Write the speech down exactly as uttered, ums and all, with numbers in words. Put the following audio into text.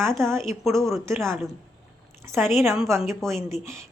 రాధ ఇప్పుడు వృద్ధురాలు. శరీరం వంగిపోయింది.